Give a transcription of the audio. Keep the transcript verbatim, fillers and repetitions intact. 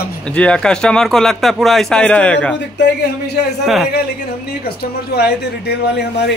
जी हाँ, कस्टमर को लगता है पूरा ऐसा ही रहेगा, को दिखता है कि हमेशा ऐसा रहेगा, लेकिन हमने ये कस्टमर जो आए थे रिटेल वाले हमारे।